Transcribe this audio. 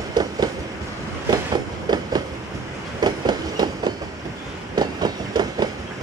(no speech)